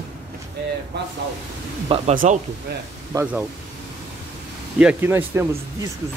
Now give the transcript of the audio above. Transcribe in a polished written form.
É basalto. Basalto? É. Basalto. E aqui nós temos discos.